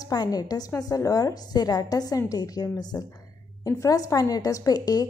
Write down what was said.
Spinatus muscle और serratus anterior muscle. Infraspinatus पे एक